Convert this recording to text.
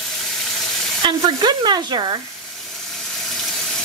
And for good measure,